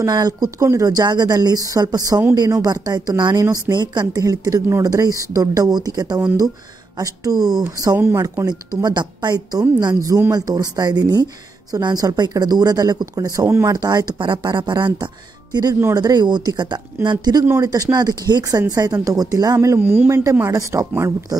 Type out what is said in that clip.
ನಾನು ಅಲ್ಲಿ ಕುತ್ಕೊಂಡಿರೋ ಜಾಗದಲ್ಲಿ ಸ್ವಲ್ಪ ಸೌಂಡ್ ಏನೋ ಬರ್ತಾಯಿತ್ತು. ನಾನೇನೋ ಸ್ನೇಕ್ ಅಂತ ಹೇಳಿ ತಿರುಗಿ ನೋಡಿದ್ರೆ ಇಷ್ಟು ದೊಡ್ಡ ಓತಿಕೆತ ಒಂದು ಅಷ್ಟು ಸೌಂಡ್ ಮಾಡ್ಕೊಂಡಿತ್ತು. ತುಂಬ ದಪ್ಪ ಇತ್ತು. ನಾನು ಝೂಮಲ್ಲಿ ತೋರಿಸ್ತಾ ಇದ್ದೀನಿ. ಸೊ ನಾನು ಸ್ವಲ್ಪ ಈ ಕಡೆ ದೂರದಲ್ಲೇ ಕುತ್ಕೊಂಡೆ. ಸೌಂಡ್ ಮಾಡ್ತಾ ಇತ್ತು ಪರ ಪರ ಪರ ಅಂತ. ತಿರುಗಿ ನೋಡಿದ್ರೆ ಈ ಓತಿಕತ. ನಾನು ತಿರುಗಿ ನೋಡಿದ ತಕ್ಷಣ ಅದಕ್ಕೆ ಹೇಗೆ ಸೆನ್ಸ್ ಆಯ್ತು ಅಂತ ಗೊತ್ತಿಲ್ಲ. ಆಮೇಲೆ ಮೂಮೆಂಟೇ ಮಾಡೋ ಸ್ಟಾಪ್ ಮಾಡಿಬಿಡ್ತದೆ.